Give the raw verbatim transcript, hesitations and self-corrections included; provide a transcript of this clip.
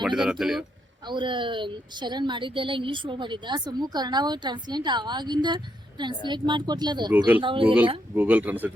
ಮಾಡಿದಾರೆ ಅಂತೇಳಿ. ಅವ್ರ ಶರಣ್ ಮಾಡಿದ್ದೆಲ್ಲ ಇಂಗ್ಲೀಷ್ ಒಳಗೆ ಮಾಡಿದ್ದ. ಸಮೂ ಕನ್ನಡ ಒಳಗೆ ಟ್ರಾನ್ಸ್ಲೇಟ್ ಅವಾಗಿಂದ translate ಮಾಡ್ಕೊಟ್ಲದ. Google Google Google translate.